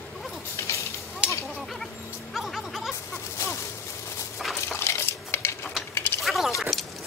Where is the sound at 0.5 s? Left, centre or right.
Left.